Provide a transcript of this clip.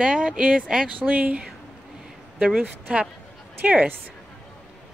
That is actually the rooftop terrace.